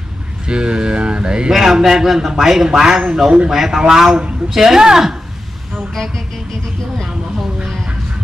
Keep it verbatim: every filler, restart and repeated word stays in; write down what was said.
Chứ để mấy ông đang lên tầm bậy tầm bạ con đủ mẹ tào lao cũng xế. Không, cái cái cái cái cái chú nào mà hôn.